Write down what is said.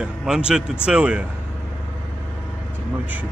Манжеты целые. Эти ночи.